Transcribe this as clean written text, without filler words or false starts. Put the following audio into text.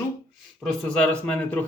Просто зараз в мене трохи.